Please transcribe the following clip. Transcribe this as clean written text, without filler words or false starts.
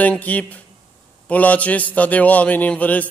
În chipul acesta de oameni în vârstă.